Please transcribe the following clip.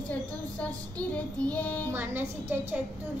चतुष्षष्टिरिति ये। मनसि च।